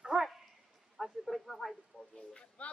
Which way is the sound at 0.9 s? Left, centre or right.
Centre.